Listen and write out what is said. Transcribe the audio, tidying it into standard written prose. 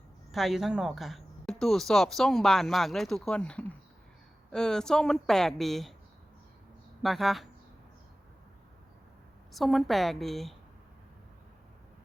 ถ่ายอยู่ทางนอกค่ะ ตู้สอบส่งบานมากเลยทุกคน เออส่งมันแปลกดี นะคะ ทรงมันแปลกดี